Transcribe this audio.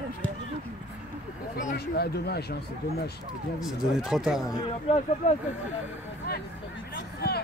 Ah, dommage, hein, c'est dommage. C'est bien vu. C'est donné trop tard. Hein.